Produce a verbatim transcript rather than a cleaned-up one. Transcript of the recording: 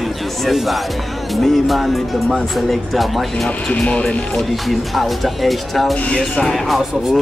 Yes, I. Me man with the man selector, mashing up tomorrow and audition out of H-Town. Yes, I. House of.